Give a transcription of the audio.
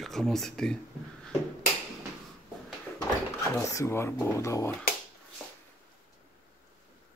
Yıkama seti. Şurası var, bu oda var.